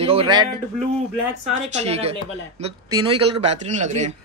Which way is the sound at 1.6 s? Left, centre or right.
Right.